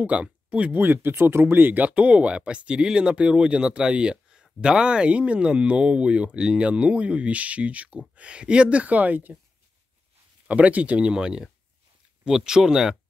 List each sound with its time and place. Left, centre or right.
0.0 s speech: right
0.7 s speech: right
1.4 s speech: right
1.8 s speech: right
10.5 s speech: right
11.1 s speech: centre